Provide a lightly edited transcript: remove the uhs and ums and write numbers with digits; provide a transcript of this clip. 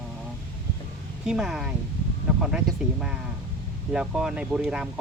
พิมายนครราชสีมา แล้วก็ในบุรีรัมย์